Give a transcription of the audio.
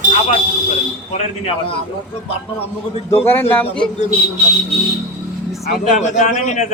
আবার শুরু করেন, পরের দিনে আবার শুরু করেন। দোকানের নাম কি? আপনি জানেনই না।